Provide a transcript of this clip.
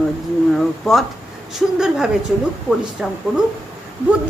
পথ সুন্দরভাবে চলুক, পরিশ্রম করুক, বুদ্ধি।